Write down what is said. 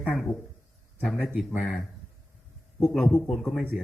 ตั้งอกชำระจิตมา พวกเราทุกคนก็ไม่เสีย